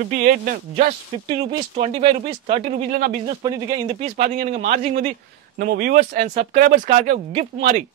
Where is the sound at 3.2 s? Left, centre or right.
Centre.